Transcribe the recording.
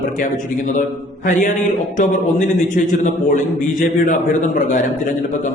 പ്രഖ്യാപിച്ചിരിക്കുന്നത്. ഹരിയാനയിൽ ഒക്ടോബർ 1-ന് നിശ്ചയിച്ചിരുന്ന പോളിംഗ് ബിജെപിയുടെ അഭ്യർത്ഥന പ്രകാരം തിരഞ്ഞെടുപ്പ്.